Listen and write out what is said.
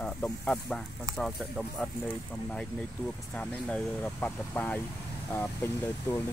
ដុំឥដ្ឋបាទបន្សល់តែដុំឥដ្ឋនៃបំណែកនៃតួប្រាសាទនេះនៅរប៉ាត់រប៉ាយពេញលើទួលនេះ។